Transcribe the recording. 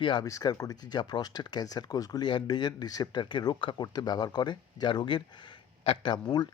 আবিষ্কার করেছি যা প্রস্টেট ক্যান্সার কোষগুলি অ্যান্ড্রোজেন রিসেপ্টরকে রক্ষা করতে ব্যবহার করে, যা রোগের একটা মূল।